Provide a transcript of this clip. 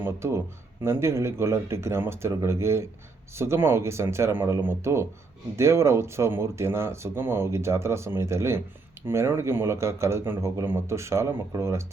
ಮತ್ತು ನಂದಿಹಳ್ಳಿ ಗೊಲ್ಲರಹಟ್ಟಿ ಗ್ರಾಮಸ್ಥರುಗಳಿಗೆ ಸುಗಮವಾಗಿ ಸಂಚಾರ ಮಾಡಲು ಮತ್ತು ದೇವರ ಉತ್ಸವ ಮೂರ್ತಿಯನ್ನು ಸುಗಮವಾಗಿ ಜಾತ್ರಾ ಸಮಯದಲ್ಲಿ ಮೆರವಣಿಗೆ ಮೂಲಕ ಕರೆದುಕೊಂಡು ಹೋಗಲು ಮತ್ತು ಶಾಲಾ ಮಕ್ಕಳು ರಸ್ತೆ.